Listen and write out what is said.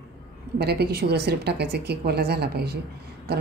बऱ्यापैकी sugar syrup टाकायचं, केकवाला झाला पाहिजे, कारण.